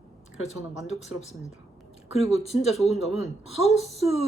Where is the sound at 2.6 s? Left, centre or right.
Centre.